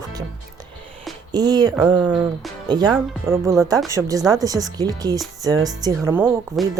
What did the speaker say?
І я робила так, щоб дізнатися, скільки з цих грамовок вийде.